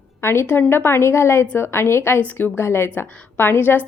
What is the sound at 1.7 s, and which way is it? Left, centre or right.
A woman's voice, left.